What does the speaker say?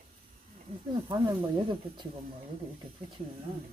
이거는 바늘 뭐 여기 붙이고 뭐 여기 이렇게 붙이면은.